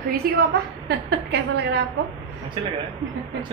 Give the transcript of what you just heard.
ऋषि के पापा कैसा लग रहा है आपको? अच्छा लग रहा है।